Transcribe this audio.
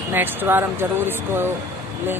Next बार हम ज़रूर इसको लेंगे।